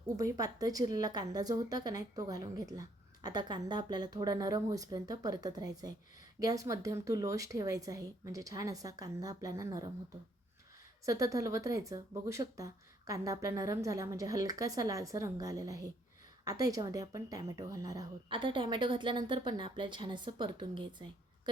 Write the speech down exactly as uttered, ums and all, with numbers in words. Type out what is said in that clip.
उभही पातळ चिरलेला कांदा जो होता का नाही तो घालून घेतला. आता कांदा आपल्याला थोडा नरम होईपर्यंत परतत राहायचा आहे. गॅस मध्यम टू लोच ठेवायचा आहे, म्हणजे छान असा कांदा आपल्याला नरम होतो. सतत हलवत राहायचं. बघू शकता कांदा आपला नरम झाला म्हणजे हलकासा लालसर रंग आलेला आहे. आता याच्यामध्ये आपण टॅमॅटो घालणार आहोत. आता टॅमॅटो घातल्यानंतर पण आपल्याला छान असं परतून घ्यायचं आहे.